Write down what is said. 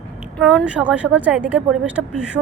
কারণ সকাল সকাল চারিদিকের পরিবেশটা ভীষণ।